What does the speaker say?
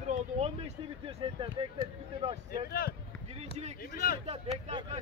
Oldu. 15'te bitiyor setler. Bekle. Bir de başlayacak. Birinci ve ikinci setler. Bekle arkadaşlar.